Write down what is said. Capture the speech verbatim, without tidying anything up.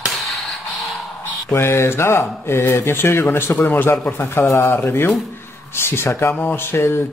Pues nada, eh, pienso yo que con esto podemos dar por zanjada la review. Si sacamos el